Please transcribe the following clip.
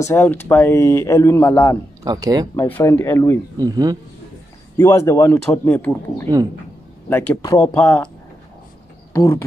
Helped by Elwin Malan. Okay. My friend Elwin. He was the one who taught me a Boerboel. Like a proper Boerboel.